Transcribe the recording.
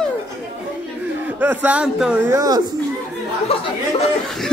¡Santo Dios!